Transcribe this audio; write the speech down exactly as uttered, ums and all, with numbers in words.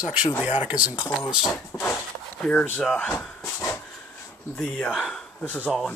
Section of the attic is enclosed. Here's uh, the, uh, this is all